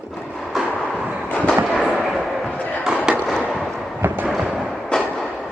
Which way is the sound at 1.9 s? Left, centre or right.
Centre.